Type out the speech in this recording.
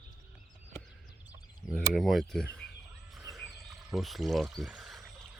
Нажимайте "послати".